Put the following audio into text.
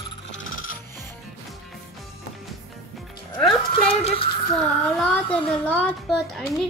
I'm playing this for a lot and a lot, but I need.